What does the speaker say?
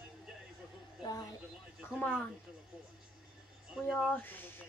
Right, come on. We are.